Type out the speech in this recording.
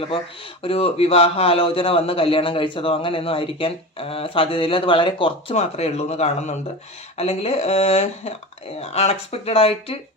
ചിലപ്പോൾ ഒരു വിവാഹ ആലോചന വന്ന് കല്യാണം കഴിച്ചതോ അങ്ങനെയൊന്നും ആയിരിക്കാൻ സാധ്യതയില്ല. അത് വളരെ കുറച്ച് മാത്രമേ ഉള്ളൂ എന്ന് കാണുന്നുണ്ട്. അല്ലെങ്കിൽ അൺഎക്സ്പെക്റ്റഡ് ആയിട്ട്.